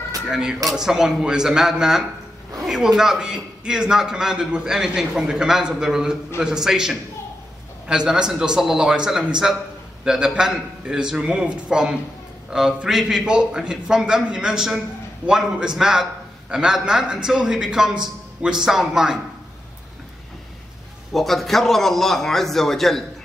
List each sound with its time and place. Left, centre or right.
0.3 s a man's voice: centre
21.1 s a man's voice: centre